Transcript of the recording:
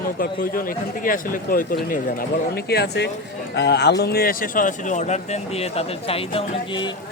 নৌকার প্রয়োজন এখান থেকে আসলে ক্রয় করে নিয়ে যান। আবার অনেকে আছে আলঙ্গে এসে সরাসরি অর্ডার দেন, দিয়ে তাদের চাহিদা অনুযায়ী।